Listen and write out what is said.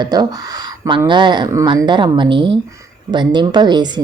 మందరమ్మని బంధింపవేసింది.